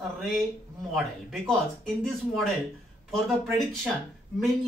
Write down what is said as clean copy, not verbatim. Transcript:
Ray model, because in this model for the prediction mainly.